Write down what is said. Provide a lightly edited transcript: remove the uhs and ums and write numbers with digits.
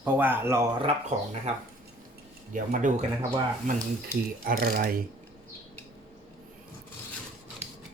เพราะว่ารอรับของนะครับ เดี๋ยวมาดูกันนะครับว่ามันคืออะไร